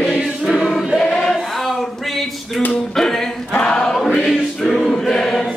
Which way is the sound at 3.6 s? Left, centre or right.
Centre.